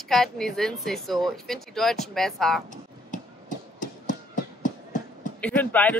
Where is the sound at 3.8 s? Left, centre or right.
Left.